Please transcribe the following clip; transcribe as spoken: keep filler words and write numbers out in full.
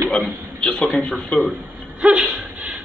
I'm just looking for food.